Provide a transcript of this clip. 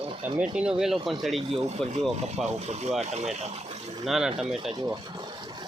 ટમેટીનો વેલો પણ ચડી ગયો ઉપર. જુઓ કપા ઉપર, જુઓ આ ટમેટા, નાના ટમેટા જુઓ.